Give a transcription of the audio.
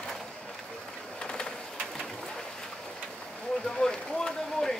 Pull the mooring, pull the mooring.